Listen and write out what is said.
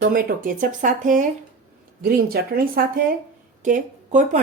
Tomato ketchup સાથે, green ચટણી સાથે કે કોઈપણ.